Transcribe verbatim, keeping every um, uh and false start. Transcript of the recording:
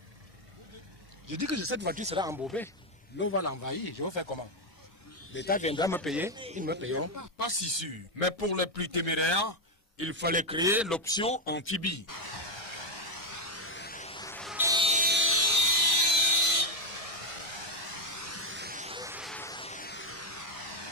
Je dis que cette voiture sera embourbée. L'eau va l'envahir. Je vais faire comment? L'État viendra me payer, ils ne me payeront pas. Pas si sûr. Mais pour les plus téméraires, il fallait créer l'option amphibie.